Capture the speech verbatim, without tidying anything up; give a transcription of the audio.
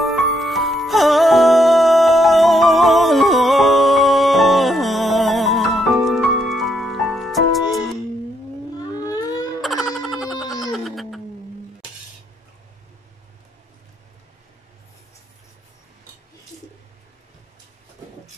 Oh.